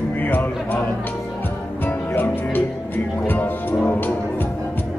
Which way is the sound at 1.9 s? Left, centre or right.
Left.